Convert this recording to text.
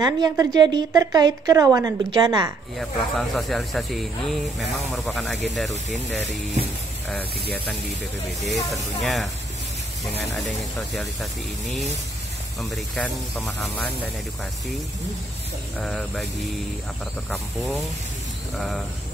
Yang terjadi terkait kerawanan bencana. Ya, pelaksanaan sosialisasi ini memang merupakan agenda rutin dari kegiatan di BPBD. Tentunya dengan adanya sosialisasi ini memberikan pemahaman dan edukasi bagi aparatur kampung.